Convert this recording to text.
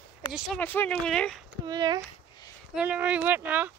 I just saw my friend over there. Over there. I don't know where he went now.